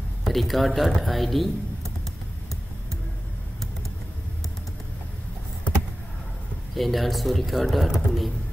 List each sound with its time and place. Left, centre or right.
0.2 s speech: centre
6.7 s speech: centre